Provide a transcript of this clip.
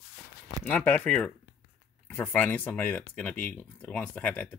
Not bad for finding somebody that's going to be, that wants to have that.